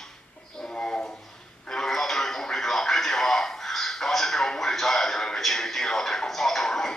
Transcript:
Iluminatului public la câteva case pe o uliță aia de lângă cimitir au trecut 4 luni.